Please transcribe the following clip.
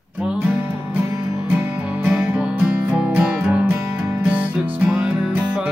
1, 1, 1, 1, 1, 4, 1, 6 minor, 5.